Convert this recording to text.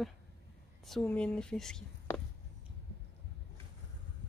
Zoom inn i fisken.